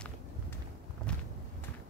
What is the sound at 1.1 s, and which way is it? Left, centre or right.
Walk, centre.